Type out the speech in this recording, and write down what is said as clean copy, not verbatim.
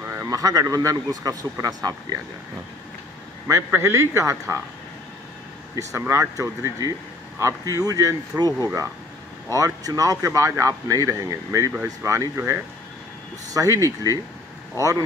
महागठबंधन को उसका सुपड़ा साफ किया जाए। मैं पहले ही कहा था कि सम्राट चौधरी जी आपकी use and throw होगा और चुनाव के बाद आप नहीं रहेंगे। मेरी भविष्यवाणी जो है सही निकली और।